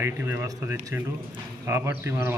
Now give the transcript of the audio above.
IT వ్యవస్థ తెచ్చిండు. కాబట్టి మనం.